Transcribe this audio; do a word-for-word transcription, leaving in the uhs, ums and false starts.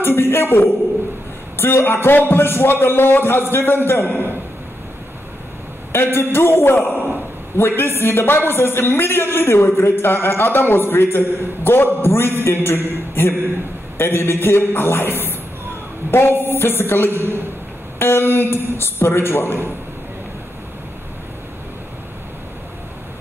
To be able to accomplish what the Lord has given them and to do well with this seed. The Bible says immediately they were created, uh, Adam was created, God breathed into him and he became alive, both physically and spiritually.